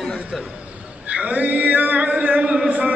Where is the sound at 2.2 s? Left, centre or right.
Right.